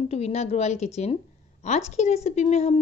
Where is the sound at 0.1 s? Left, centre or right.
Left.